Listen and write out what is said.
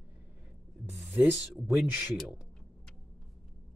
This windshield.